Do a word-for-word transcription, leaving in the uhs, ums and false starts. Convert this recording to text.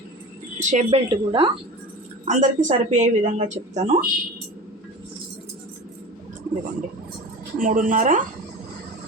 Shape belt కూడా అందరికీ సరిపోయే విధంగా చెప్తాను. ఇదిగోండి, మూడున్నర.